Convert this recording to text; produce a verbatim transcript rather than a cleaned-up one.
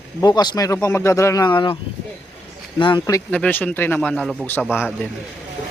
Bukas mayroon pang magdadala ng ano, ng Click na version three naman na lubog sa baha din.